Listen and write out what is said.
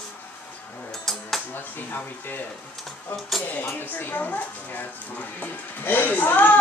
Let's see how we did. Okay. I'll have to see. Yeah, it's fine. Hey.